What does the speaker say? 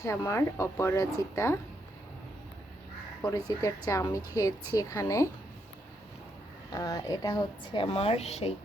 আমার অপরাজিতার চা আমি খেয়েছি এখানে। এটা হচ্ছে আমার সেই।